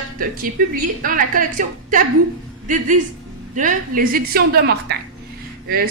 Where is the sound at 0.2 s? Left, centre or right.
Right.